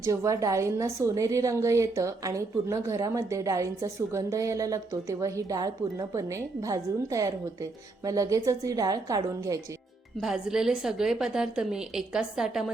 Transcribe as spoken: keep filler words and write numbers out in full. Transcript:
जेव्हा डाळींना सोनेरी रंग येतं आणि पूर्ण घरामध्ये डाळींचा सुगंध यायला लागतो, तेव्हा ही डाळ पूर्णपणे भाजून तयार होते. मग लगेचच ही डाळ काढून घ्यायची. भाजलेले सगळे पदार्थ मी एकाच ताटामध्ये.